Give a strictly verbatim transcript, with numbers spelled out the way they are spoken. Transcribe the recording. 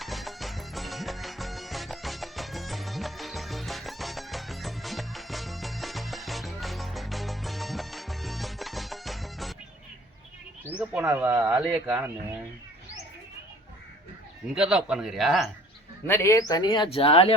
எங்கே போனாவா? ஆளையே காணுமே. இங்கே தான் உட்காந்துக்கிறியா? என்னடி தனியாக ஜாலியாக?